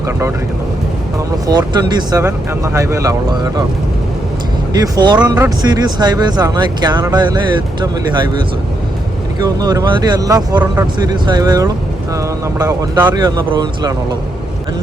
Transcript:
കണ്ടുകൊണ്ടിരിക്കുന്നത്. അപ്പോൾ നമ്മൾ 427 എന്ന ഹൈവേയിലാണ് ഉള്ളത് കേട്ടോ. ഈ 400 സീരീസ് ഹൈവേസ് ആണ് കാനഡയിലെ ഏറ്റവും വലിയ ഹൈവേസ്. എനിക്ക് തോന്നുന്നു ഒരുമാതിരി എല്ലാ 400 സീരീസ് ഹൈവേകളും നമ്മുടെ ഒന്റാറിയോ എന്ന പ്രൊവിൻസിലാണുള്ളത്.